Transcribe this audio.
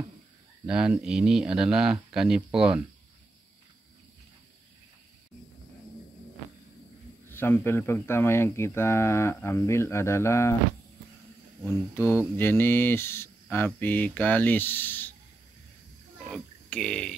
Dan ini adalah Canephron. Sampel pertama yang kita ambil adalah untuk jenis apicalis. Oke.